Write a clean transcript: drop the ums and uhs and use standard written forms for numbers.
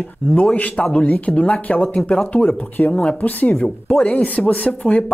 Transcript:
no estado líquido naquela temperatura, porque não é possível. Porém, se você for reparar,